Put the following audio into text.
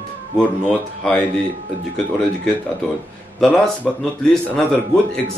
were not highly educated or educated at all. The last but not least, another good example.